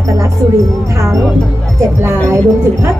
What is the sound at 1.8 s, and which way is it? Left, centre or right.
Speech, right.